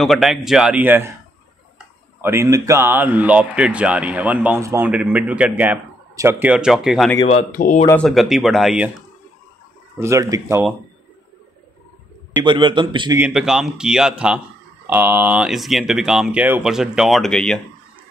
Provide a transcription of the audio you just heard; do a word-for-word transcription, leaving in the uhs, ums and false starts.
Attack जारी है और इनका लॉफ्टेड जारी है। One bounce boundary, mid wicket gap. छक्के और चौके खाने के बाद थोड़ा सा गति बढ़ाई है, रिजल्ट दिखता हुआ। परिवर्तन पिछली गेंद पे काम किया था, आ, इस गेंद पे भी काम किया है, ऊपर से डॉट गई है।